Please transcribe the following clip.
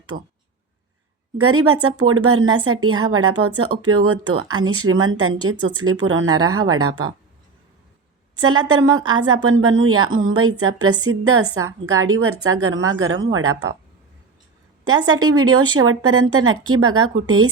गरिबाचा पोट भरण्यासाठी हा वडापावचा उपयोग होतो आणि श्रीमंतांचे चोचले पुरवणारा हा वडापाव. चला तर मग आज आपण बनवूया मुंबईचा प्रसिद्ध असा गाडीवरचा गरमागरम वडापाव. त्यासाठी व्हिडिओ शेवटपर्यंत नक्की बघा, कुठेही.